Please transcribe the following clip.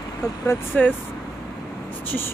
Как процесс счищения.